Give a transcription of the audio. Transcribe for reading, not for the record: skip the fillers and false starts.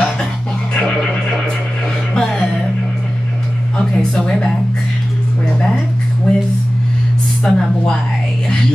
But okay, so we're back. We're back with Stunna Bwoy.